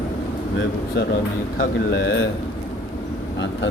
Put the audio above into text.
외국 사람이 타길래 안.